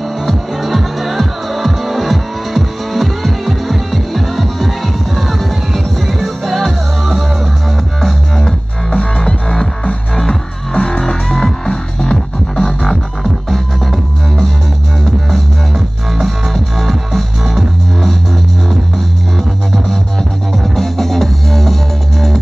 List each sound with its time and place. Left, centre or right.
0.2 s music: centre
8.9 s music: left
10.7 s music: left
11.0 s music: centre
11.3 s music: left
12.6 s music: centre
16.2 s music: centre
20.5 s music: centre